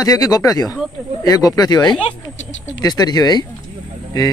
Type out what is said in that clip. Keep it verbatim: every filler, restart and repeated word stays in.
थियो कि घोप्टो थियो? ए घोप्टो थियो है, त्यस्तरी थियो है। ए।